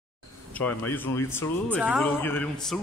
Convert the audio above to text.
Ciao Emma, io sono il salutatore, ti volevo chiedere un saluto.